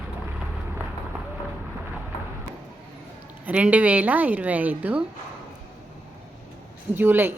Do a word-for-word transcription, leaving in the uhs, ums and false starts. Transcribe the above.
రెండు వేల ఇరవై ఐదు జూలై.